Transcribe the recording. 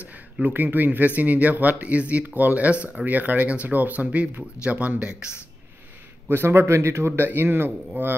Looking to invest in India, what is it called as? আৰু ইয়াৰ correct এনচাৰটো option B, Japan Dex. Question number 22, in.